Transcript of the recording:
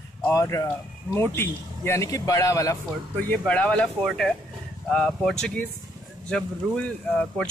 और मोटी यानी कि बड़ा वाला फोर्ट। तो ये बड़ा वाला फोर्ट है। पोर्चुगीज़ जब रूल।